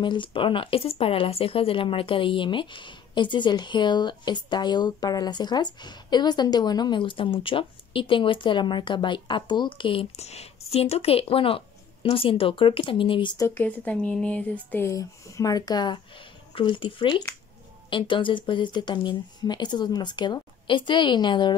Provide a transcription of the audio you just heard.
Bueno, este es para las cejas de la marca de IM. Este es el Gel Style para las cejas. Es bastante bueno, me gusta mucho. Y tengo este de la marca By Apple, que siento que, bueno, no siento, creo que también he visto que este también es marca cruelty free. Entonces pues este también, estos dos me los quedo. Este delineador.